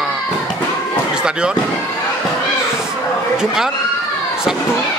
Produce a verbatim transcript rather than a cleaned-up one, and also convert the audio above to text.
Di stadion Jumat, Sabtu.